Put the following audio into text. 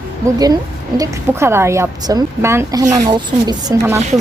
Bugünlük bu kadar yaptım. Ben hemen olsun bitsin, hemen.